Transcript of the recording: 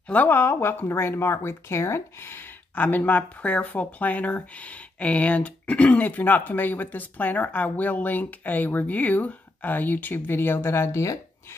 Hello all, welcome to Random Art with Karen. I'm in my Prayerful Planner, and if you're not familiar with this planner, I will link a review YouTube video that I did.